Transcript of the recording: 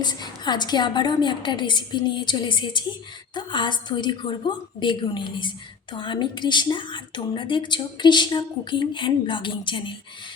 আজকে আবারও আমি একটা রেসিপি নিয়ে চলে এসেছি। তো আজ তৈরি করব বেগুন ইলিশ। তো আমি কৃষ্ণা, আর তোমরা দেখছো Krishna cooking and blogging channel.